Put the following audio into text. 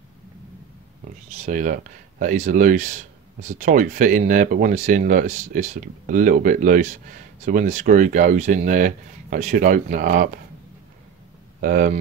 You can see that that is a loose, it's a tight fit in there, but when it's in, look, it's a little bit loose. So when the screw goes in there, that should open it up.